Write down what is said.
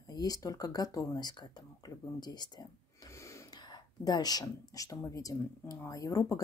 Есть только готовность к этому, к любым действиям. Дальше, что мы видим? Европа.